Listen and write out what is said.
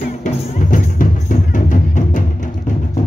(no speech)